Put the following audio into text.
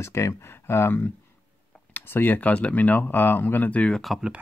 This game. So yeah, guys, let me know. I'm going to do a couple of